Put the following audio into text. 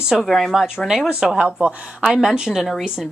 So very much. Renee was so helpful. I mentioned in a recent